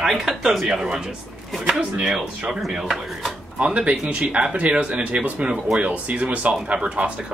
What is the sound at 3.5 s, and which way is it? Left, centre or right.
Speech, right.